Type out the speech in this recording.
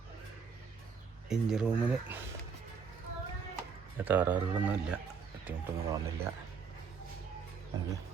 Engine റൂമിന് തകരാറുകളൊന്നുമില്ല, ബുദ്ധിമുട്ടൊന്നും കാണുന്നില്ല.